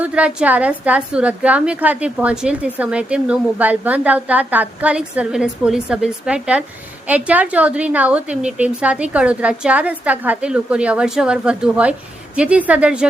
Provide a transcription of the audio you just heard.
કડોદરા ચાર રસ્તા, સુરત ગ્રામ્ય ખાતે પહોંચેલ. તે સમયે તેમનો મોબાઈલ બંધ આવતા તાત્કાલિક surveillance police sub inspector HR Chaudhary નાઓ તેમની ટીમ સાથે કડોદરા ચાર રસ્તા ખાતે લોકોની અવરજવર વધુ હોય, જેથી સદર.